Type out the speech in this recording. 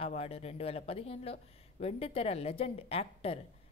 Award, 2015లో వెండితెర legend actor.